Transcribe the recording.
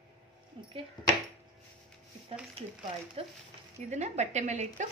Okay, ಈ ಥರ slip ಆಯಿತು. ಇದನ್ನು ಬಟ್ಟೆ ಮೇಲೆ ಇಟ್ಟು.